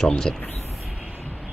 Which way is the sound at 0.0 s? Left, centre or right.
Centre.